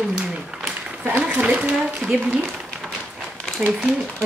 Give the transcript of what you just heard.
من هناك، فأنا خليتها تجيب لي. شايفين؟